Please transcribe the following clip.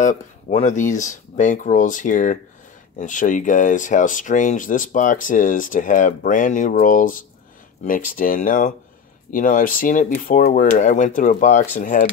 Up one of these bankrolls here and show you guys how strange this box is to have brand new rolls mixed in. Now, you know, I've seen it before where I went through a box and had